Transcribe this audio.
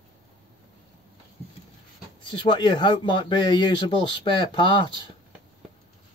This is what you hope might be a usable spare part.